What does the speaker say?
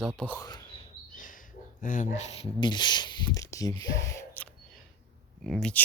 Запах більш такий.